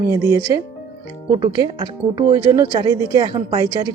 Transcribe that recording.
দিয়েছে কুটুকে। আর কুটু ওই জন্য চারিদিকে এখন পাইচারি।